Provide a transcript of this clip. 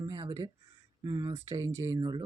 അവർ strain ചെയ്യുന്നുള്ളൂ.